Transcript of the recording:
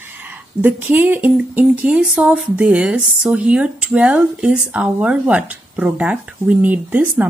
The K in case of this, so here 12 is our what? Product. We need this number.